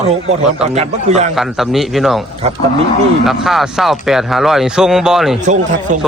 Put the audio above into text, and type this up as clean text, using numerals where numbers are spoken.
บ่ถอนประกันบ่คืออย่าง ประกันตำหนิพี่น้อง ครับตำหนินี่ ราคา28,500นี่ส่งบ่นี่ ส่งครับส่ง